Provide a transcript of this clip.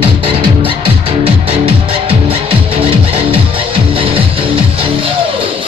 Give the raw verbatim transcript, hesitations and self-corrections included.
(no speech)